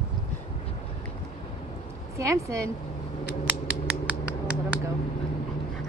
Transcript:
Samson. Oh, let him go.